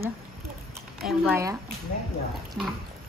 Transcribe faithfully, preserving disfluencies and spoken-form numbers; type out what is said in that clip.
Em quay á. Ừ.